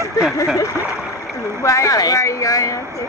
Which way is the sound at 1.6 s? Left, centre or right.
Left.